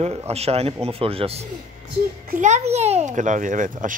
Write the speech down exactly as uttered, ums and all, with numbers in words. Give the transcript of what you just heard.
Aşağı inip onu soracağız. Ki, klavye. Klavye, evet. Aşağı.